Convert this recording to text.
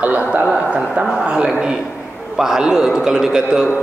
Allah Ta'ala akan tambah lagi pahala tu. Kalau dia kata.